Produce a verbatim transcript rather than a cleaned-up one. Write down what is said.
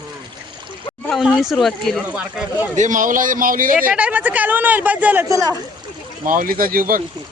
भाऊंनी सुरुवात केली. दे माऊला, दे माऊलीला. एका टायमाचं कालवण होईल, बस झालं, चला. माऊलीचा जीव बघ.